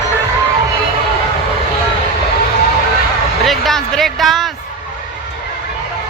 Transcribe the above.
Break dance, break dance.